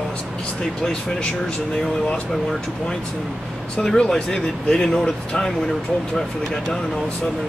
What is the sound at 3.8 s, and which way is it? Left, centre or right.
Speech, centre.